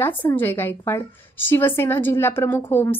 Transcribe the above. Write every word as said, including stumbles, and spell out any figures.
संजय गायकवाड, शिवसेना जिल्हाप्रमुख ओम.